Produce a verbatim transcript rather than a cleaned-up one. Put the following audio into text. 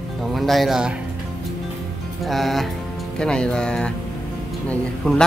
Còn bên đây là à, cái này là này full.